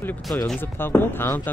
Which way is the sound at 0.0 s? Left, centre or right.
Centre.